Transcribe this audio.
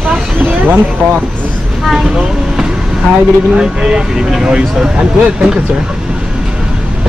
One fox. Hi. Hi, good evening. Hey, good evening. How are you, sir? I'm good, thank you, sir.